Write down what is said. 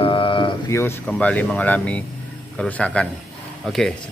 fuse kembali mengalami kerusakan. Oke.